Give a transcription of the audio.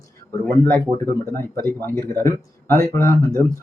ஒரு 1 lakh ஓட்டுகள் மட்டும்தான் இப்போதைக்கு வாங்கியிருக்கிறாரு. அதே போல வந்து.